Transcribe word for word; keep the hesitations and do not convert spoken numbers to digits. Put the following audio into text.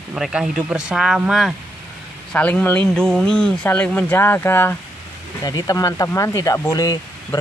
Mereka hidup bersama, saling melindungi, saling menjaga. Jadi teman-teman tidak boleh.